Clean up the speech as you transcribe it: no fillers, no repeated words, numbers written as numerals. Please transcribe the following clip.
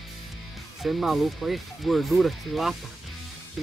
Você é maluco aí, gordura, que lapa.